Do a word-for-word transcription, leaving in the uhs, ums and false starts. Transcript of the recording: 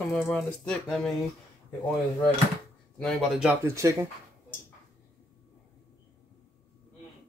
Coming around the stick, that means the oil is ready. Now you about to drop this chicken.